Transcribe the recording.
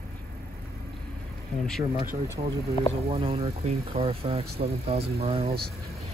And I'm sure Mark's already told you, but it is a one-owner clean Carfax, 11,000 miles.